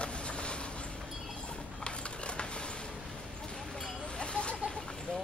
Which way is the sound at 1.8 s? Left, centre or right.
Left.